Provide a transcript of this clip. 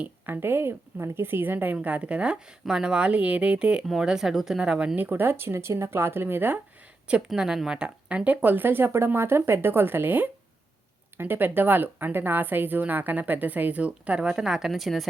అంటే మనకి season time కాదు కదా, మన వాళ్ళు ఏదైతే మోడల్స్ అడుగుతున్నారో అవన్నీ కూడా చిన్న చిన్న క్లాతుల మీద చెప్తున్నాను అనమాట. అంటే కొలతలు చెప్పడం మాత్రం పెద్ద కొలతలే, అంటే పెద్దవాళ్ళు అంటే నా సైజు, నాకన్నా పెద్ద సైజు, తర్వాత నాకన్నా చిన్న సైజు.